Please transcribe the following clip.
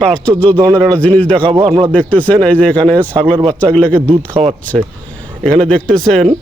আশ্চর্য ধরনের একটা জিনিস দেখাবো। আপনারা দেখতেছেন এই যে এখানে ছাগলের বাচ্চাগুলোকে দুধ খাওয়াচ্ছে। এখানে দেখতেছেন।